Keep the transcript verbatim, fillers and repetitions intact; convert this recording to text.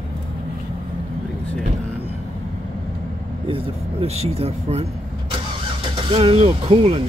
Like I said, um, here's the, the sheet up front. Got a little cooler.